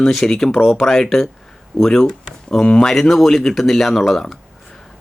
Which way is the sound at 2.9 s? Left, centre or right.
Centre.